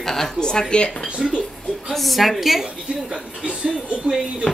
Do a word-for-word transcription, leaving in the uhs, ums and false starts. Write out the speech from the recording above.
あ、酒。酒。